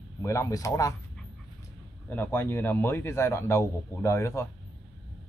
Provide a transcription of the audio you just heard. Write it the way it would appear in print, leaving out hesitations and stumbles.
15 16 năm. Nên là coi như là mới cái giai đoạn đầu của cuộc đời đó thôi.